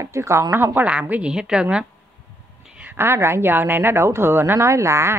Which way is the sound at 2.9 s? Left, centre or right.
Right.